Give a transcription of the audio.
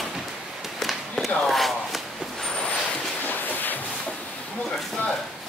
いいなぁ。うまくやりたい。